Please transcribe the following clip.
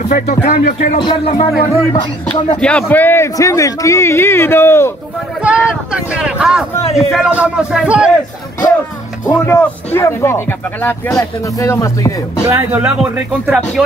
Perfecto cambio, quiero ver la mano arriba. Ya pues, enciende el quillino. Ah, y se lo damos en 3, 2, 1, tiempo. Para las piolas, este no quedó más tu ideo. Claro, lo hago recontra piola.